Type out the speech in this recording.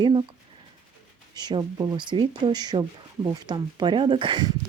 Щоб було світло, щоб був там порядок.